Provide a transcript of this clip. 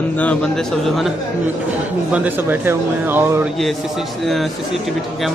बंदे सब जो है ना, बंदे सब बैठे हुए हैं और ये CCTV camera.